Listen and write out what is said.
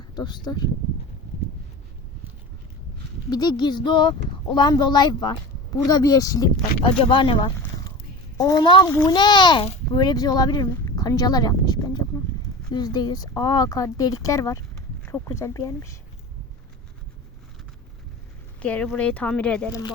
Dostlar. Bir de gizli olan bir olay var. Burada bir yeşillik var. Acaba ne var? Anam bu ne? Böyle bir şey olabilir mi? Kancalar yapmış bence buna. %100. Aa, delikler var. Çok güzel bir yermiş. Geri burayı tamir edelim.